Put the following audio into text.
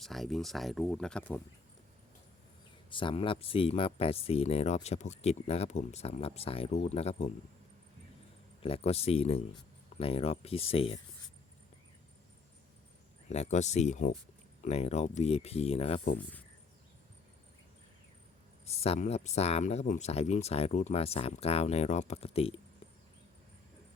สายวิ่งสายรูดนะครับผม สำหรับ 4 มา 8 4 ในรอบเฉพาะกิจนะครับผมสำหรับสายรูดนะครับผม และก็ 41 ในรอบพิเศษ และก็ 46 ในรอบ VIP นะครับผม สำหรับ 3 นะครับผมสายวิ่งสายรูดมา 39 ในรอบปกติ